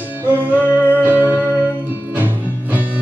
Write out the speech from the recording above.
Burn.